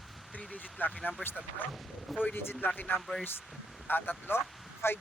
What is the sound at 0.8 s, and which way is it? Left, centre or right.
Speech, left.